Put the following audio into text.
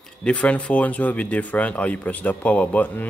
Different phones will be different, or you press the power button.